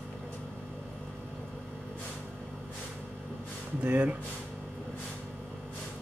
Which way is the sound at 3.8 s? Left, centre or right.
Right.